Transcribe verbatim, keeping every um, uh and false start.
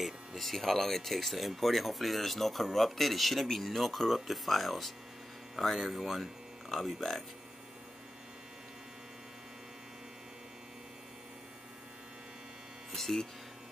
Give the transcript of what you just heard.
Let's see how long it takes to import it. Hopefully there's no corrupted. It shouldn't be no corrupted files. Alright everyone, I'll be back. You see?